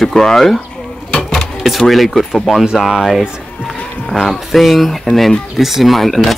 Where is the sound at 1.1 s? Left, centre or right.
Centre.